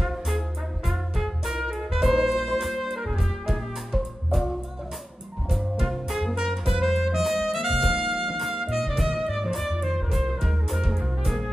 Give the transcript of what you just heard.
(no speech)